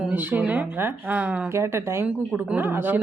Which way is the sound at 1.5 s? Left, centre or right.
Right.